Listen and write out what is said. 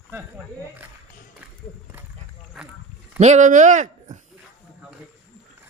เมฆเอ้ยเมฆ